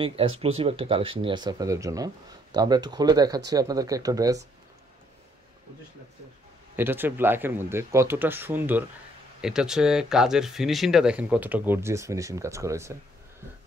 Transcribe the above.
Exclusive একটা collection নিয়ে আসছে আপনাদের জন্য। তো আমরা একটু খুলে দেখাচ্ছি আপনাদেরকে একটা ড্রেস। এটা হচ্ছে ব্ল্যাকের মধ্যে, কতটা সুন্দর। এটা হচ্ছে কাজের ফিনিশিংটা দেখেন কতটা গর্জিয়াস ফিনিশিং কাজ করা হয়েছে।